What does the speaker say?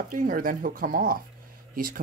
Or then he'll come off. He's